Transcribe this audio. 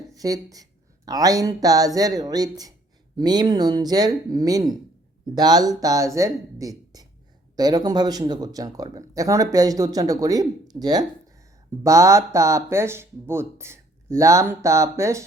সিত, আইন তাজের ইত, মিম নুনজের মিন, দাল তাজের দিত। তো এরকমভাবে সুন্দর উচ্চারণ করবেন। এখন আমরা পেশ দিয়ে উচ্চারণটা করি যে বা তা পেশ বুথ, লাম তা পেশ।